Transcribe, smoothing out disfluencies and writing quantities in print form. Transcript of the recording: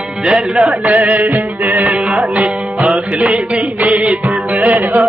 Delale delale ax lê dînê te.